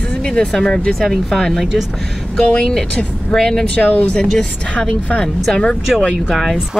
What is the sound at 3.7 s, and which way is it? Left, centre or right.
Speech, left.